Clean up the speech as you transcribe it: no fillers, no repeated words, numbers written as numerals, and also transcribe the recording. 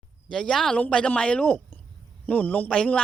ยาย่าลงไปทำไมลูก นู่นลงไปข้างล่าง